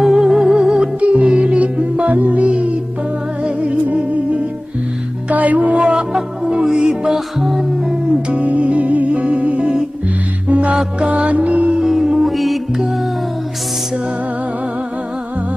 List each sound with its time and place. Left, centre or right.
0.0 s music: centre
1.0 s music: right
5.9 s music: right
8.3 s music: right
11.8 s music: centre